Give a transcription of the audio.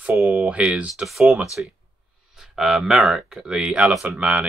For his deformity. Merrick, the elephant man